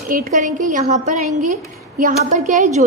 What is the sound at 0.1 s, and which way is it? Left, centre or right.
A woman's voice, right.